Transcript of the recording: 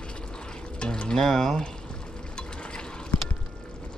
And now.